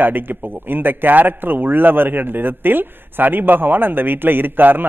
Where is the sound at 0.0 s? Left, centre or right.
Right.